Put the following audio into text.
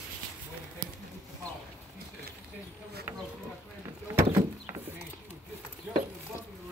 Boy, the day she gets the ball. She said, coming up the road, I slammed the door, man, she was just a jumping and bumping.